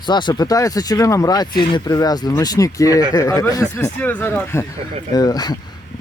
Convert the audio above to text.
Саша, питається, чи ви нам рації не привезли, ночники. А ви не свистіли за рацію.